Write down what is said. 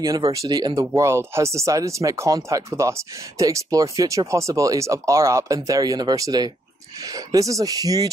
University in the world has decided to make contact with us to explore future possibilities of our app and their university. This is a huge